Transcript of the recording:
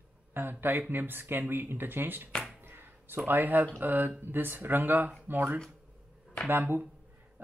Type nibs can be interchanged. So I have this Ranga model bamboo.